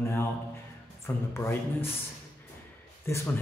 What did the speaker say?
Out from the brightness. This one